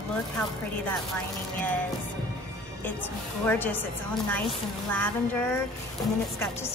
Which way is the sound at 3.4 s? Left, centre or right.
Centre.